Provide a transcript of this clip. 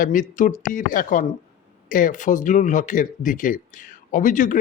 মৃত্যুর তীর এখন এ ফজলুল হকের দিকে। অভিযোগ।